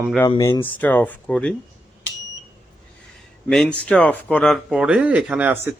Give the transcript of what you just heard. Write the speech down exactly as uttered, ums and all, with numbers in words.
আমরা মেইনসটা অফ করি। মেইনসটা অফ করার পরে এখানে আছে।